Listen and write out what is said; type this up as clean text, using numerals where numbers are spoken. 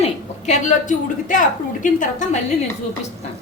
కెర్రలు వచ్చి ఉడికితే అప్పుడు ఉడికిన తర్వాత మళ్ళీ నేను చూపిస్తాను.